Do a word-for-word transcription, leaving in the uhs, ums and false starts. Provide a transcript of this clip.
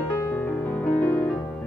(no speech)